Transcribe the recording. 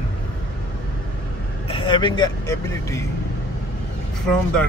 Having an ability from the